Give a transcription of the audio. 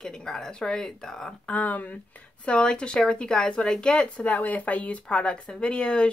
Getting gratis, right? Duh. So I like to share with you guys what I get, so that way if I use products in videos,